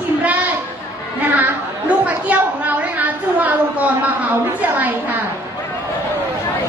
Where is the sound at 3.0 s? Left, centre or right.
Right.